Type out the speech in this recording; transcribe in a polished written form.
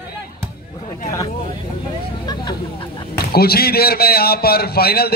कुछ ही देर में यहाँ पर फाइनल।